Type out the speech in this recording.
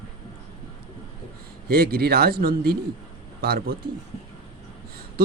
হে Giriraj Nandini Parvati,